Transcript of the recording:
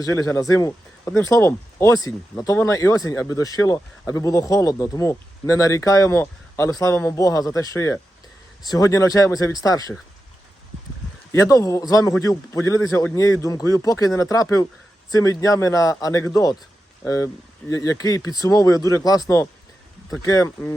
Жилися на зиму. Одним словом, осінь, на то вона і осінь, аби дощило, аби було холодно, тому не нарікаємо, але славимо Бога за те, що є. Сьогодні навчаємося від старших. Я довго з вами хотів поділитися однією думкою, поки не натрапив цими днями на анекдот, який підсумовує дуже класно таке.